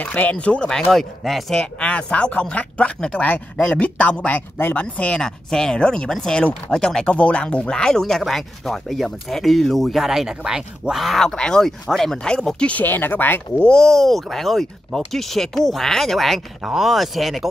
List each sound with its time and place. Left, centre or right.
0.0 s speech: left; by 0.9 s centre
0.9 s speech: centre
1.8 s speech: left
5.2 s speech: centre
11.1 s speech: centre
12.3 s speech: centre
12.8 s speech: left
13.6 s speech: centre